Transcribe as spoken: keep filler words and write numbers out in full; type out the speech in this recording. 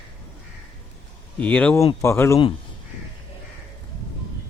இரவும் பகலும்.